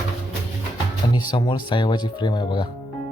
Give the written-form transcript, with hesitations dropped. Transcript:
आणि समोर साहेबाची फ्रेम आहे बघा.